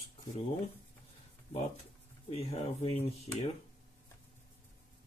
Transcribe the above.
Screw, but we have in here.